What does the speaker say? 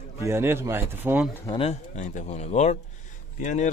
Pioneer magnitofon, mana magnitofoni bor. Pioneer.